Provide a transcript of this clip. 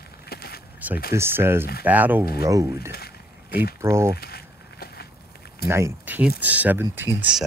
It's like this says Battle Road, April 19th, 1770.